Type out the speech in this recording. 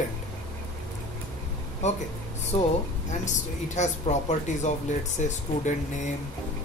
Okay, so and it has properties of, let's say, student name,